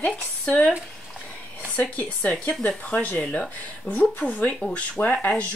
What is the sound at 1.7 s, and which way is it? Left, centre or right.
Speech, left.